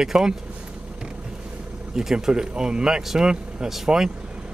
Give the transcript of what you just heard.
Click on. You can put it on maximum, that's fine.